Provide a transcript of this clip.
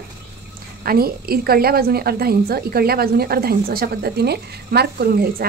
आणि इकडल्या बाजूने अर्धा इंच, इकडल्या बाजूने अर्धा इंच अशा पद्धतीने मार्क करून घ्यायचा.